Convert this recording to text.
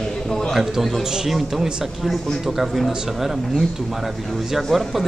o capitão do outro time. Então isso, aquilo, quando tocava o hino nacional, era muito maravilhoso. E agora poder